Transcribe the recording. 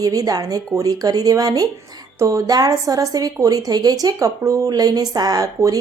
એવી દાળને કોરી કરી દેવાની. તો દાળ સરસ એવી કોરી થઈ ગઈ છે. કપડું લઈને કોરી.